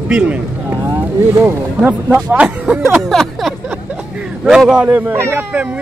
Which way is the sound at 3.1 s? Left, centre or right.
Centre.